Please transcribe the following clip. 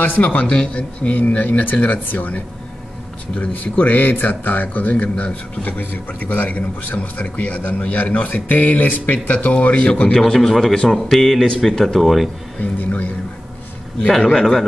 Massima quanto in accelerazione. Cintura di sicurezza, attacco, sono tutti questi particolari che non possiamo stare qui ad annoiare i nostri telespettatori. Sì, puntiamo sempre sul fatto che sono telespettatori. Quindi noi Bello, bello, bello.